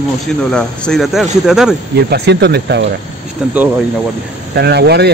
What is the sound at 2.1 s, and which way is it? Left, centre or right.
Speech, right.